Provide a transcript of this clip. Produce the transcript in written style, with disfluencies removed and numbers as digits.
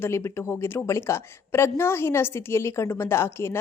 ಬಿಟ್ಟು ಹೋಗಿದ್ರು. ಬಳಿಕ ಪ್ರಜ್ಞಾಹೀನ ಸ್ಥಿತಿಯಲ್ಲಿ ಕಂಡುಬಂದ ಆಕೆಯನ್ನ.